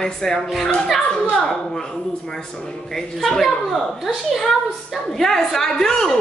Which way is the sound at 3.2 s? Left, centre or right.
Centre.